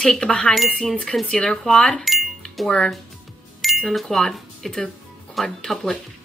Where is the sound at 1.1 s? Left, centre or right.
Centre.